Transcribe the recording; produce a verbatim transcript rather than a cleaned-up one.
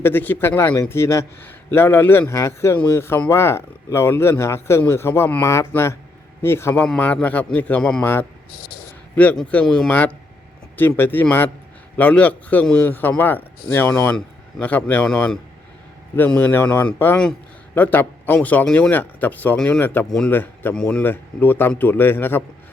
ไปที่คลิปข้างล่างหนึ่งทีนะ แล้วเราเลื่อนหาเครื่องมือคำว่า เราเลื่อนหาเครื่องมือคำว่ามาร์นะ นี่คำว่ามาร์นะครับ นี่คือคำว่ามาร์เลือกเครื่องมือมาร์จิ้มไปที่มาร์เราเลือกเครื่องมือคำว่าแนวนอนนะครับ แนวนอน เรื่องมือแนวนอนปังแล้วจับเอาสองนิ้วเนี่ยจับสองนิ้วเนี่ยจับหมุนเลยจับหมุนเลย ดูตามจุดเลยนะครับ